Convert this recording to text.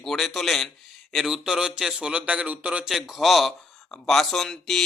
গড়ে তোলেন? এর উত্তর হচ্ছে 16 দাগের উত্তর হচ্ছে ঘ, বাসন্তী।